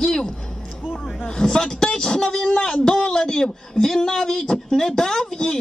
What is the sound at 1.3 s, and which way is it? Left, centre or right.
A man's voice, left.